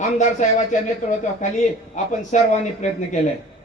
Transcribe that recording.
आमदार साहेबाच्या नेतृत्वाखाली आपण सर्वांनी प्रयत्न केले.